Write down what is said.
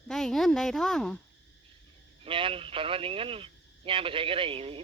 ได้เงินได้ทอง แม่นฝันว่าได้เงินย่างไปใส่ก็ได้